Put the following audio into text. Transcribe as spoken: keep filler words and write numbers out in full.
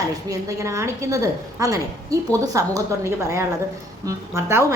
ലക്ഷ്മി എന്തിങ്ങനെ കാണിക്കുന്നത്? അങ്ങനെ ഈ പൊതുസമൂഹത്തോട് എനിക്ക് പറയാനുള്ളത്, ഭർത്താവ്.